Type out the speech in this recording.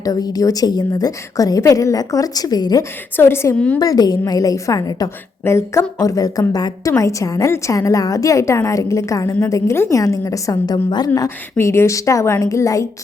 കേട്ടോ വീഡിയോ ചെയ്യുന്നത്. കുറേ പേരല്ല, കുറച്ച് പേര്. സോ ഒരു simple day in my ലൈഫാണ് കേട്ടോ. Welcome or welcome back to my channel. Channel ആദ്യമായിട്ടാണ് ആരെങ്കിലും കാണുന്നതെങ്കിൽ ഞാൻ നിങ്ങളുടെ സ്വന്തം വർണ്ണ. വീഡിയോ ഇഷ്ടമാവുകയാണെങ്കിൽ ലൈക്ക്.